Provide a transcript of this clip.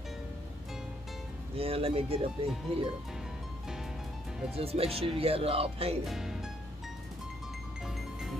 And let me get up in here. But just make sure you got it all painted.